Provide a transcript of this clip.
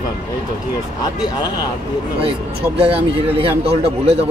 এই তো ঠিক আছে। আর দিয়ে আর দিয়ে না। ভাই, সব জায়গায় আমি যেটা লিখে আমি তখন এটা ভুলে যাবো।